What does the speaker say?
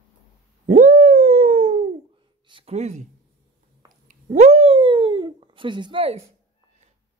Woo! It's crazy. Woo! Face is nice.